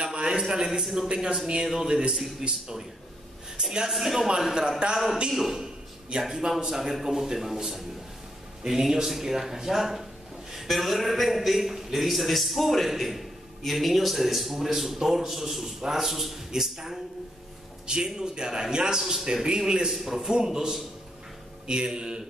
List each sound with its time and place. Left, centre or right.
0.0 s a sound: centre
0.7 s a man's voice: centre
1.0 s a man's voice: centre
3.9 s a man's voice: centre
8.6 s a man's voice: centre
19.9 s a man's voice: centre